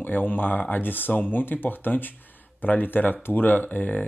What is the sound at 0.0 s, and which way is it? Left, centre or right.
Speech, left.